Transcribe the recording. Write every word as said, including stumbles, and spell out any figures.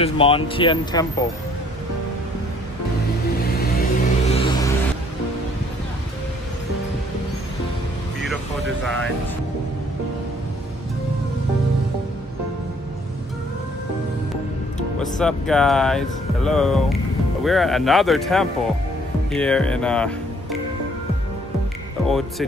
Is Mon Tien Temple. Beautiful designs. What's up, guys? Hello. We're at another temple here in uh, the old city.